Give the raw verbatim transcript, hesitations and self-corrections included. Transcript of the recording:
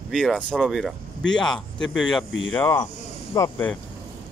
Birra, solo birra. B- ah, te bevi la birra, va. Vabbè.